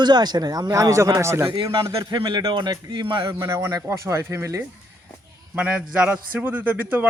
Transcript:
আসে নাই, আমি যখন আসছিলাম। এই ওনাদের ফ্যামিলিটা অনেক মানে অনেক অসহায় ফ্যামিলি, মানে যারা শ্রীবরদীতে বিত্তবান।